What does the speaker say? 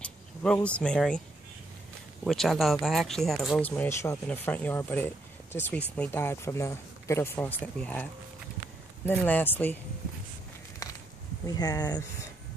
Rosemary, which I love. I actually had a rosemary shrub in the front yard, but it just recently died from the bitter frost that we had. And then lastly, we have